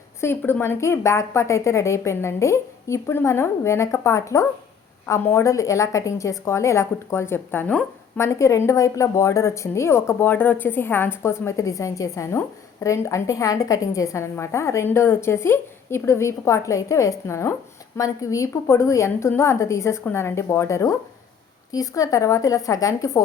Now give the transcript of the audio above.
So ఇప్పుడు మనకి back part అయితే రెడీ అయిపోయిందండి. ఇప్పుడు మనం వెనక పార్ట్లో ఆ మోడల్ ఎలా కటింగ్ చేసుకోవాలి, ఎలా కుట్టుకోవాలి చెప్తాను. మనకి రెండు వైపులా బార్డర్ వచ్చింది. ఒక బార్డర్ వచ్చేసి హ్యాండ్స్ కోసం అయితే డిజైన్ చేశాను. రెండు అంటే హ్యాండ్ కటింగ్ చేశాను అనమాట. రెండోది వచ్చేసి ఇప్పుడు వీపు పార్ట్లో అయితే వేస్తున్నాను. మనకి వీపు పొడుగు ఎంత ఉందో అంత తీసేసుకున్నానండి. బార్డరు తీసుకున్న తర్వాత ఇలా సగానికి